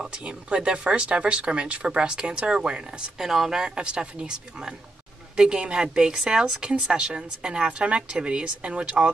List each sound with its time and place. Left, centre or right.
0.0 s a woman's voice: centre
3.2 s a woman's voice: centre; by 9.1 s right